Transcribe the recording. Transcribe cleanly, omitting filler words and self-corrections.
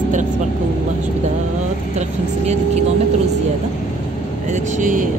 الطريق تبارك الله جبدات الطريق 500 كيلومتر وزيادة، هذاك الشيء.